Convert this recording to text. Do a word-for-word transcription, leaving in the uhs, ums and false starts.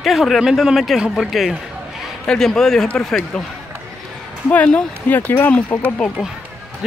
Quejo, realmente no me quejo porque el tiempo de Dios es perfecto. Bueno, y aquí vamos poco a poco.